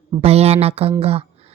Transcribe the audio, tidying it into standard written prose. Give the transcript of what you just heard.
భయానకంగా.